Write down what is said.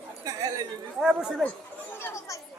হ্যাঁ বসে ভাই।